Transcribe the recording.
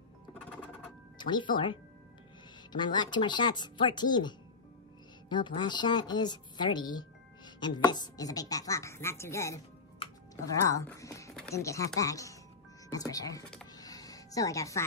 24. Come on, luck, two more shots. 14. Nope, last shot is 30. And this is a big fat flop. Not too good. Overall, didn't get half back. That's for sure. So I got 5.